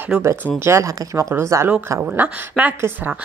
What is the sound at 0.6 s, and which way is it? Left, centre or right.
Speech, right.